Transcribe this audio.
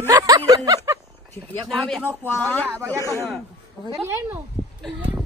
Chiquilla, cógete unos cuantos. Voy a coger. Guillermo.